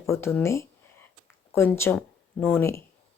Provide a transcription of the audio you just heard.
పోతుంది. కొంచెం నూనె.